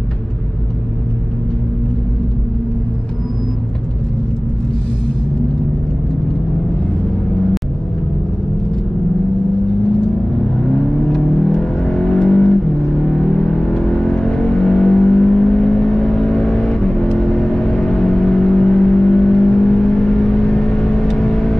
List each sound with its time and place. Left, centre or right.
11.1 s vehicle: centre